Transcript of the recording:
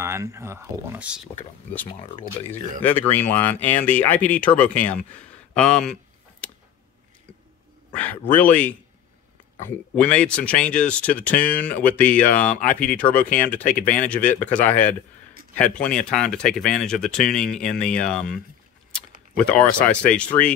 Hold on, let's look at this monitor a little bit easier. Yeah. They're the green line. And the IPD TurboCam. Really, we made some changes to the tune with the IPD TurboCam to take advantage of it because I had had plenty of time to take advantage of the tuning in the with the RSI Stage 3.